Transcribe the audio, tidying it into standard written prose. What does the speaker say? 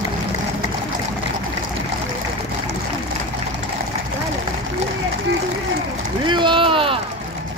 ¡Viva!